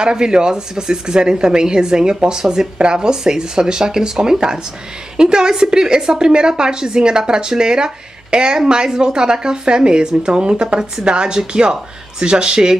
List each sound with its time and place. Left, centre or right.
0.0 s a woman's voice: centre